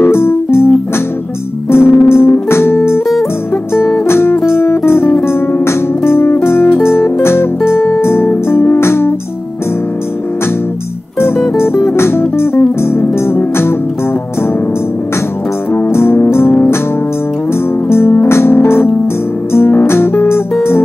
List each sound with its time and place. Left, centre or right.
0.0 s music: left
1.7 s music: left
4.1 s music: left
11.1 s music: left
15.7 s music: left
17.8 s music: left
19.9 s guitar: left